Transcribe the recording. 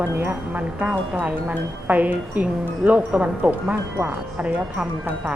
วันนี้มันก้าวไกลมันไปอิงโลกตะวันตกมากกว่าอารยธรรมต่างๆ